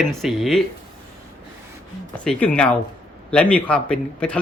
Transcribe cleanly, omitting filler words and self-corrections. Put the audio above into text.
เป็นสีกึ่งเงา และมีความเป็นเมทัล